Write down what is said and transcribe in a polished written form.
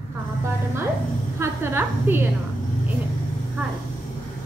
කහ පාට මල් හතරක් තියෙනවා. එහෙම. හරි.